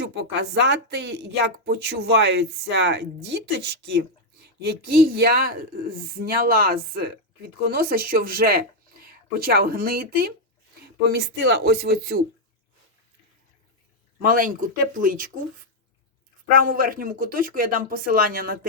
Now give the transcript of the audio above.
Показати, як почуваються діточки, які я зняла з квітконоса, що вже почав гнити, помістила ось в оцю маленьку тепличку. В правому верхньому куточку я дам посилання на